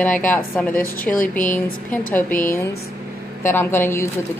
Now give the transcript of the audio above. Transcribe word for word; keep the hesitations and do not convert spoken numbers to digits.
Then I got some of this chili beans, pinto beans, that I'm gonna use with the